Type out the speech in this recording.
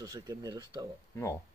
To se ke mně dostalo. No.